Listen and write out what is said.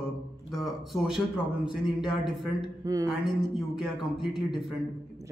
The social problems in India are different and in UK are completely different.